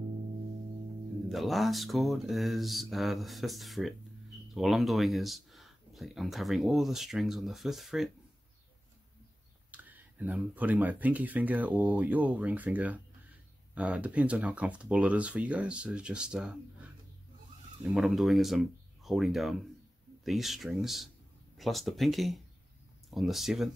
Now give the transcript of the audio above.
And the last chord is the 5th fret. So all I'm doing is I'm covering all the strings on the 5th fret, and I'm putting my pinky finger or your ring finger, depends on how comfortable it is for you guys. So just, and what I'm doing is I'm holding down these strings plus the pinky on the 7th.